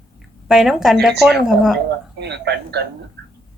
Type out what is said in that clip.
ไปนำกันจักคนค่ะพ่อ ไปนำกัน